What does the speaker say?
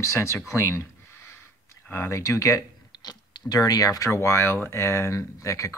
Sensor clean. They do get dirty after a while, and that could